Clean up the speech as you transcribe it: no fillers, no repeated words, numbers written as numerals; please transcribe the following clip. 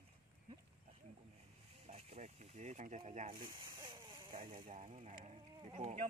ដាក់ក្បែរគ្នាគេចង់ចេះថាយ៉ាលឹកកយ៉ាយ៉ានោះណាពីព្រោះ។